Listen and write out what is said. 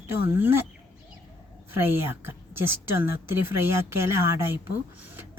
ഒന്ന് ഫ്രൈ ആക്കാം. ജസ്റ്റ് ഒന്ന്, ഒത്തിരി ഫ്രൈ ആക്കിയാൽ ഹാർഡായിപ്പോവും.